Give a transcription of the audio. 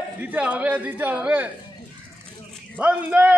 দিতে হবে, দিতে হবে। বন্দে।